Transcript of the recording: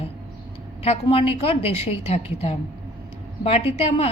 ঠাকুমার নিকট দেশেই থাকিতাম। বাটিতে আমার।